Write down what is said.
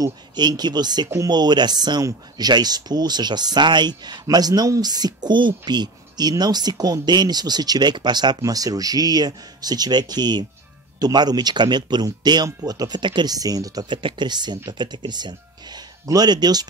em que você com uma oração já expulsa, já sai, mas não se culpe e não se condene se você tiver que passar por uma cirurgia, se tiver que tomar um medicamento por um tempo. A tua fé está crescendo, a tua fé está crescendo, a tua fé está crescendo. Glória a Deus.